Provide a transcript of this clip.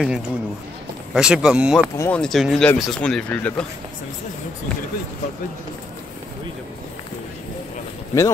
Venu d'où nous? Ah, je sais pas, moi pour moi on était venu de là, mais ça se trouve on est venu de là-bas. Ça me stresse, les gens qui sont au téléphone et qui parlent pas du tout. Oui, Mais non.